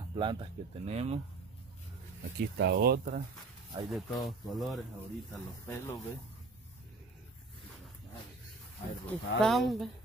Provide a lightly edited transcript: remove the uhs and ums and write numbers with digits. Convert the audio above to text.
Las plantas que tenemos. Aquí está otra. Hay de todos colores ahorita los pelos, ¿ves? Hay Aquí están, ¿ves?